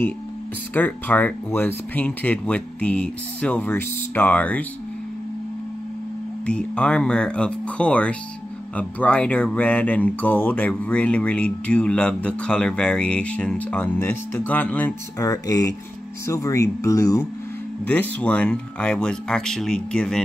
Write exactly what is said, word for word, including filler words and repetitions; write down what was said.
The skirt part was painted with the silver stars. The armor, of course, a brighter red and gold. I really, really do love the color variations on this. The gauntlets are a silvery blue. This one I was actually given.